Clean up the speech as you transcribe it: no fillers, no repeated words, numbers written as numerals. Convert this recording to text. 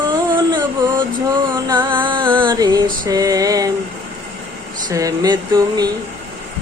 বোঝো না রে শ্যাম, শ্যামে তুমি।